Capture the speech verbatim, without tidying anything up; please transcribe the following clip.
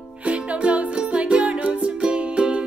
No nose is like your nose to me.